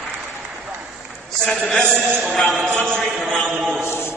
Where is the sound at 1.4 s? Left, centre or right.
Centre.